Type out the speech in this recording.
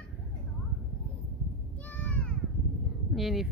Eny.